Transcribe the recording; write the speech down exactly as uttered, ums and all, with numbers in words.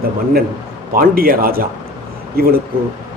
மன்னன் பாண்டிய ராஜா. இவனுக்கும்.